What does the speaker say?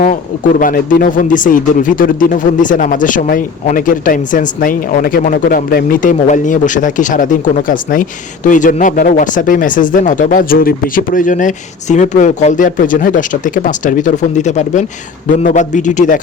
কোরবানির দিনও ফোন দিছে, ঈদের ভিতরের দিনও ফোন দিছে, নামাজের সময় অনেকের টাইম সেন্স নাই, অনেকে মনে করে আমরা এমনিতেই মোবাইল নিয়ে বসে থাকি সারাদিন, কোনো কাজ নাই। তো এই জন্য আপনারা হোয়াটসঅ্যাপে মেসেজ দেন, অথবা যদি বেশি প্রয়োজনে সিমে কল দেওয়ার প্রয়োজন হয় 10টা থেকে 5টার ভিতর ফোন দিতে পারবেন। ধন্যবাদ ভিডিওটি দেখা।